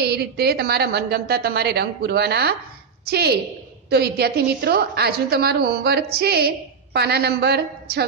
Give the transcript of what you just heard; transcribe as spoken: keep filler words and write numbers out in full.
એ રીતે તમારા મનગમતા તમારે રંગ પૂરવાના છે. તો વિદ્યાર્થી મિત્રો, આજનું તમારું હોમવર્ક છે પાના નંબર છ.